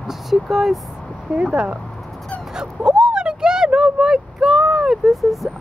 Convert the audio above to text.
Did you guys hear that? Oh, and again! Oh my god! This is